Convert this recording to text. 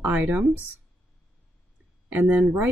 Items, and then right